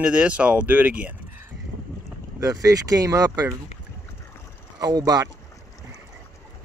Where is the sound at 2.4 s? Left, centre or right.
Right.